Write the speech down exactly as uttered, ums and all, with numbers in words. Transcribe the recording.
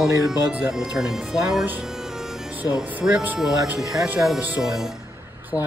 Pollinated buds that will turn into flowers. So thrips will actually hatch out of the soil, climb.